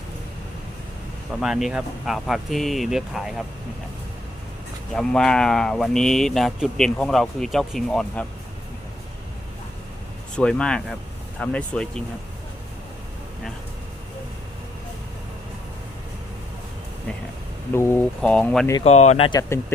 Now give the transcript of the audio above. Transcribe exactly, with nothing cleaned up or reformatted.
ประมาณนี้ครับอ่าผักที่เลือกขายครับนี่ครับ ย้ำว่าวันนี้นะจุดเด่นของเราคือเจ้าคิงออนครับ สวยมากครับทำได้สวยจริงครับ นะ นี่ฮะดูของวันนี้ก็น่าจะตึงๆ